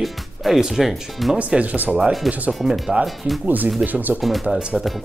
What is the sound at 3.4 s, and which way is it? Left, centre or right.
Speech, right.